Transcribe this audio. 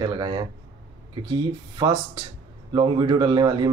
लगाए हैं क्योंकि first long video डलने वाली है।